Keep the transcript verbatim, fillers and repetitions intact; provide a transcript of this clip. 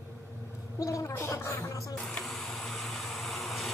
ویډیو ډېره مه کوه.